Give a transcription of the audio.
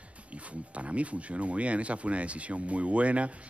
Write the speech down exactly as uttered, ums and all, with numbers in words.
Y para mí funcionó muy bien, esa fue una decisión muy buena.